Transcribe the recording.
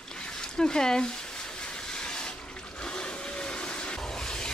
Okay.